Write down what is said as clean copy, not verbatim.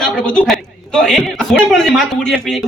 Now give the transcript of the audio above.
આપણે બધું ખાય. તો એ પણ જે માતા ઉડિયા.